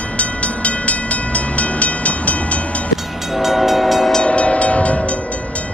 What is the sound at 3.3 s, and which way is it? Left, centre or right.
Train, centre.